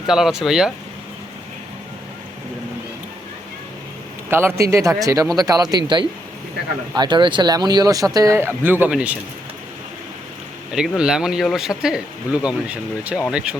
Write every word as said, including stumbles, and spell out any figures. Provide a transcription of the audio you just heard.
Colour আছে ভাইয়া? Colour তিনটাই থাকছে এটার মধ্যে, কালার তিনটাই। তিনটা কালার। আর এটা রয়েছে লেমন ইয়েলোর সাথে ব্লু কম্বিনেশন। এটা কিন্তু লেমন ইয়েলোর সাথে ব্লু কম্বিনেশন রয়েছে, অনেক সুন্দর।